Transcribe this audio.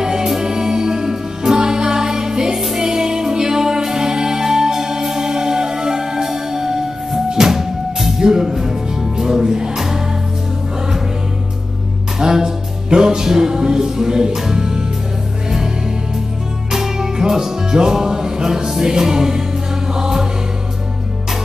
My life is in your hands. You don't have to worry. And don't you be afraid. 'Cause joy comes in the morning.